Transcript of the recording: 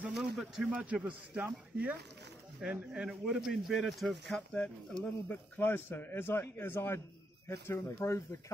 A little bit too much of a stump here, and it would have been better to have cut that a little bit closer as I had to improve the cut.